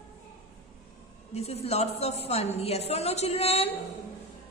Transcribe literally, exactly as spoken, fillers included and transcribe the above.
This is lots of fun. Yes or no, children?